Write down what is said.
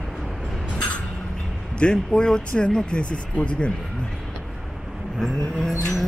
電報幼稚園の建設工事現場ね。へえ。